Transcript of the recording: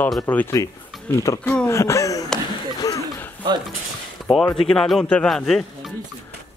Dhe për vitri. Në tërë. Paret i kina lonë te vendi.